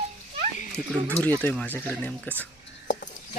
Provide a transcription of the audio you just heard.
इकडून धूर येतोय माझ्याकडे नेमकंच.